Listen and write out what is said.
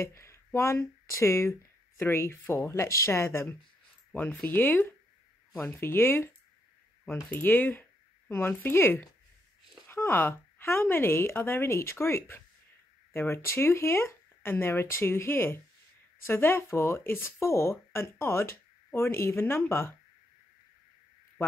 1, 2, 3, 4. Let's share them. One for you, one for you, one for you, and one for you. How many are there in each group? There are 2 here and there are 2 here. So therefore, is 4 an odd or an even number?